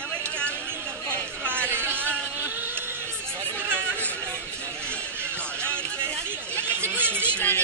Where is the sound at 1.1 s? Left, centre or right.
Right.